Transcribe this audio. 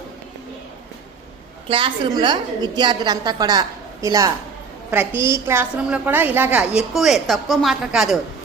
Class రూమ్లో విద్యార్థులంతా కూడా ఇలా ప్రతి క్లాస్ రూమ్లో కూడా ఇలాగా ఎక్కువే, తక్కువ మాత్రం కాదు.